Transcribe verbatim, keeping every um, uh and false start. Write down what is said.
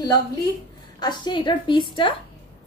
Lovely আসছে এটার পিসটা।